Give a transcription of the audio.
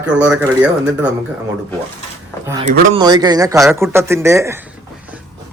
ബാക്കിയുള്ളവരൊക്കെ റെഡിയാവും, എന്നിട്ട് നമുക്ക് അങ്ങോട്ട് പോവാം. ഇവിടെ നിന്ന് നോക്കിക്കഴിഞ്ഞാൽ കഴക്കൂട്ടത്തിന്റെ.